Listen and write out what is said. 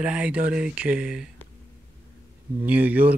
رأی داره که نیویورک.